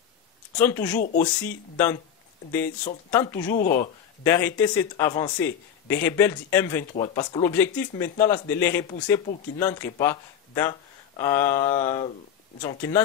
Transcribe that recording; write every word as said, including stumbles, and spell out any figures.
Sont toujours aussi dans des, sont, tentent toujours d'arrêter cette avancée des rebelles du M vingt-trois. Parce que l'objectif maintenant là, c'est de les repousser pour qu'ils n'entrent pas dans, euh, disons, qu'ils n'entrent